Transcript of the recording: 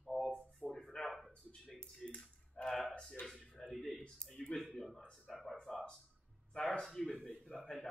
of four different outputs, which are linked to a series of different LEDs. Are you with me on that? I said that quite fast. Faris, are you with me? Put that pen down.